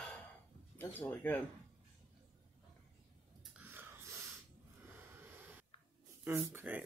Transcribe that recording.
That's really good. Okay.